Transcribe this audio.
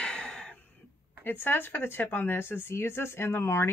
It says for the tip on this is use this in the morning.